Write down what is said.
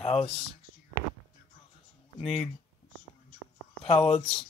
House. Need pellets.